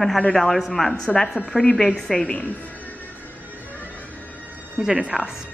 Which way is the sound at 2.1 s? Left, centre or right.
Left.